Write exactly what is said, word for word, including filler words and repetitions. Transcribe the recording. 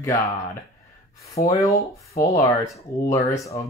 God. Foil, full art, Lurrus of